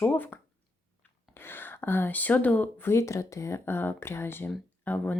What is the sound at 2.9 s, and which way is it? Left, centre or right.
Speech, left.